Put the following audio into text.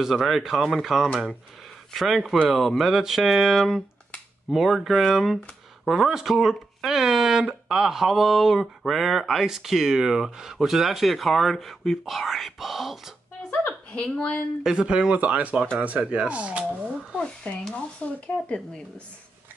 Is a very common common. Tranquill, Medicham, Morgrem, Reverse Corp, and a Holo Rare Ice Cube, which is actually a card we've already pulled. Wait, is that a penguin? It's a penguin with the ice block on his head, yes. Oh, poor thing. Also, the cat didn't leave us.